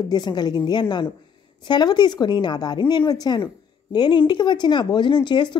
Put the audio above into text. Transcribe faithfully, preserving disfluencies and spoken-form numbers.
ఉద్దేశం కలిగింది అన్నాను. సెలవు తీసుకుని నా దారిని నేను వచ్చాను. నేను ఇంటికి వచ్చిన భోజనం చేస్తూ